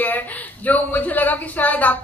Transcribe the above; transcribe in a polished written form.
जो मुझे लगा कि शायद।